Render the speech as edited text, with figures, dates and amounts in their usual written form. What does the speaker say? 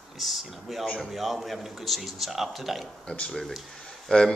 It's, you know, we are where we are, and we're having a good season, so up to date. Absolutely.